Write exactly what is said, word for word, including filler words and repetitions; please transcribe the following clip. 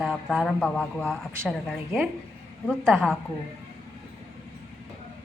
ಪ್ರಾರಂಭವಾಗುವ ಅಕ್ಷರಗಳಿಗೆ ವೃತ್ತ ಹಾಕು.